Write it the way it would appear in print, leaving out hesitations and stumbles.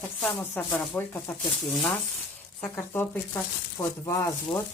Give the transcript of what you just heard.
Так само ця бараболька, так як і у нас. Ця картопелька по 2 злоти.